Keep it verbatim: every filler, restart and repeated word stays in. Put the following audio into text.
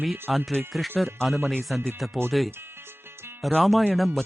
அன்று கிருஷ்ணர் அனுமனை சந்தித்த போது. ராமாயணம்.